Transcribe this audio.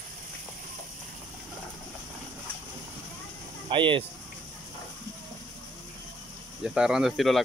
Ahí es. Ya está agarrando estilo la